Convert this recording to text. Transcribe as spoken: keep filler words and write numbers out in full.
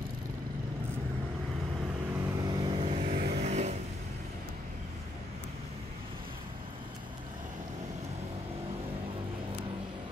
(no speech)